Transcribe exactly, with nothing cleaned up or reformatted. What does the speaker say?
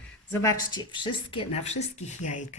Zobaczcie, wszystkie, na wszystkich jajkach.